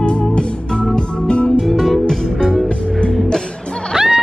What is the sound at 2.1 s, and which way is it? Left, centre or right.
Music, centre.